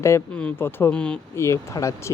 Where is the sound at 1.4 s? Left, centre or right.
Left.